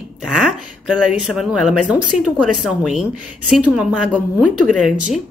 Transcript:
Tá? Pra Larissa Manoela, mas não sinto um coração ruim, sinto uma mágoa muito grande.